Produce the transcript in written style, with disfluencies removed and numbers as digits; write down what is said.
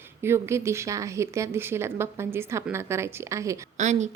योग्य दिशा आहे त्या दिशेलाच बाप्पांची स्थापना करायची आहे. आणि.